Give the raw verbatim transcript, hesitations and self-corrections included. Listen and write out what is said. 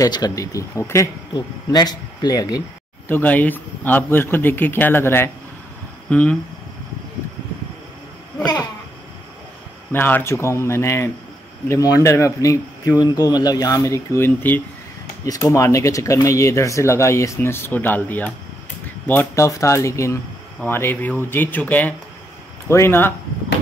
Touch कर दी थी। Okay, तो next play again. तो गाइस आपको इसको देख के क्या लग रहा है? हम्म मैं हार चुका हूँ। मैंने रिमोंडर में अपनी क्यून को, मतलब यहाँ मेरी क्यून थी, इसको मारने के चक्कर में ये इधर से लगा, ये इसने इसको डाल दिया। बहुत टफ था, लेकिन हमारे व्यू जीत चुके हैं। कोई ना।